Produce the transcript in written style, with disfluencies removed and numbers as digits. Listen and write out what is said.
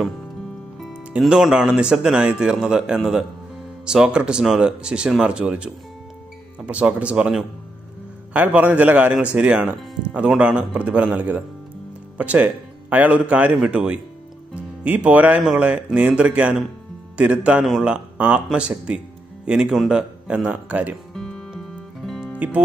എന്തുകൊണ്ടാണ് നിശബ്ദനായി തീർന്നത് എന്നത് സോക്രട്ടീസിനോട് ശിഷ്യന്മാർ ചോദിച്ചു. അപ്പോൾ സോക്രട്ടീസ് പറഞ്ഞു, അയാൾ പറഞ്ഞ ചില കാര്യങ്ങൾ ശരിയാണ്, അതുകൊണ്ടാണ് പ്രതിഫലം നൽകിയത്. പക്ഷേ അയാൾ ഒരു കാര്യം വിട്ടുപോയി. ഈ പോരായ്മകളെ നിയന്ത്രിക്കാനും തിരുത്താനുമുള്ള ആത്മശക്തി എനിക്കുണ്ട് എന്ന കാര്യം. ഈ